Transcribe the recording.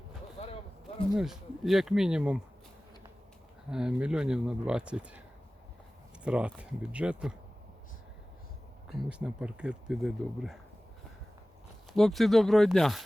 Ну, як мінімум мільйонів на 20 втрат бюджету. Комусь на паркет піде добре. Хлопці, доброго дня.